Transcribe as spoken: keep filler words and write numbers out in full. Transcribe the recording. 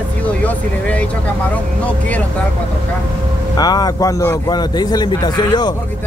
Sido yo si le hubiera dicho a Camarón, no quiero entrar al cuatro K. Ah, cuando, cuando te hice la invitación yo. Porque